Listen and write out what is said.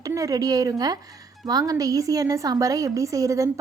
Ready ஆயிருங்க. வாங்க அந்த ஈஸியான சாம்பாரை எப்படி செய்கிறதுன்னு.